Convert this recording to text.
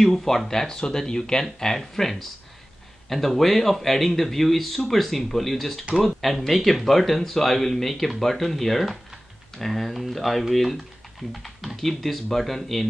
View for that so that you can add friends. And the way of adding the view is super simple. You just go and make a button. So I will make a button here and I will give this button a